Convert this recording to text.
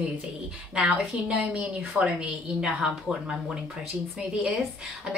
Smoothie. Now, if you know me and you follow me, you know how important my morning protein smoothie is. I